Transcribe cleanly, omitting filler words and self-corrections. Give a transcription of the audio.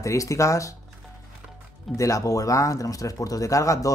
Características de la Powerbank, tenemos tres puertos de carga, dos.